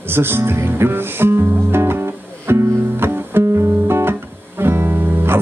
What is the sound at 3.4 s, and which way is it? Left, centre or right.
Music, right.